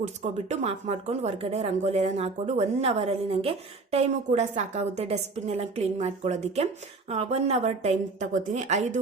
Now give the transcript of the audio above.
ಗುಡಿಸ್ಕೊಬಿಟ್ಟು mop ಮಾಡ್ಕೊಂಡು ಹೊರ್ಗಡೆ ರಂಗೋಲಿ ಎಲ್ಲ ಹಾಕೊಂಡು 1 ಅವರಲ್ಲಿ ನನಗೆ ಟೈಮು ಕೂಡ ಸಾಕಾಗುತ್ತೆ. ಡಸ್ಟ್ಬಿನ್ ಎಲ್ಲ ಕ್ಲೀನ್ ಮಾಡ್ಕೊಳ್ಳೋದಕ್ಕೆ 1 ಅವರ್ ಟೈಮ್ ತಗೋತೀನಿ. 5.